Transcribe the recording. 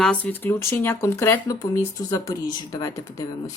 Нас відключення конкретно по місту Запоріжжя. Давайте подивимось.